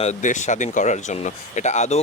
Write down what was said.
দেশ স্বাধীন করার জন্য। এটা আদৌ